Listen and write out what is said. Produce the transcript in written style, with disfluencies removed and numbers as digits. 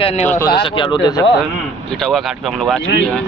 दोस्तों जैसा कि आप लोग देख सकते हैं इटौआ घाट पे हम लोग आ चुके हैं।